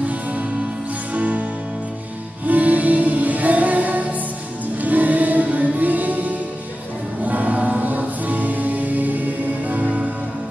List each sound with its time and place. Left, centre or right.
1.1 s music: right
2.4 s music: right